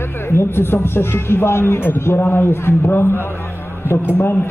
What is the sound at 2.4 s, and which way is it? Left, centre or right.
A man's voice, left.